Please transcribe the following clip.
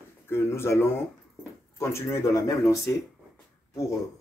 que nous allons continuer dans la même lancée pour